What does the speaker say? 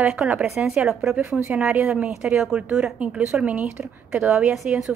Vez con la presencia de los propios funcionarios del Ministerio de Cultura, incluso el ministro, que todavía sigue en su